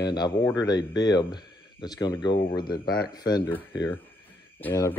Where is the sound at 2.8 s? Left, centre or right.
Left.